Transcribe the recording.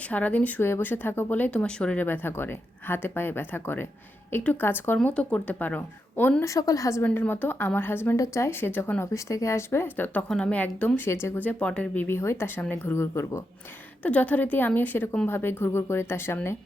সারাদিন শুয়ে বসে থাকো বলেই তোমার শরীরে ব্যথা করে, হাতে পায়ে ব্যথা করে, একটু কাজকর্ম তো করতে পারো। অন্য সকল হাজব্যান্ডের মতো আমার হাজব্যান্ডও চায় সে যখন অফিস থেকে আসবে তখন আমি একদম সেজে গুজে পটের বিবি হয়ে তার সামনে ঘুরঘুর করব। তো যথারীতি আমিও সেরকমভাবে ঘুরঘুর করে তার সামনে।